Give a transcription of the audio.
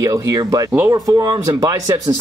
Here, but lower forearms and biceps and